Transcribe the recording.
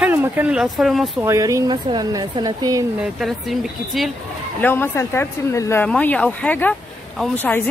حلو مكان للأطفال اللي هم الصغيرين، مثلا سنتين 3 سنين بالكتير، لو مثلا تعبتي من المية أو حاجة أو مش عايزين.